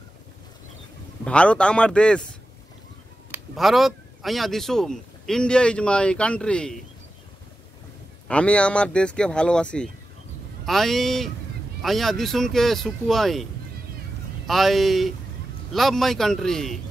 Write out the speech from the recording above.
ভারত আমার দেশ। Bharat anya disum. India is my country. আমি আমার দেশকে ভালোবাসি। Ai anya disum ke sukuai. I love my country.